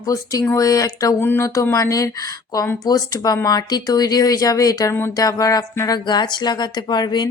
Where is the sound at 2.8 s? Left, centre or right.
Left.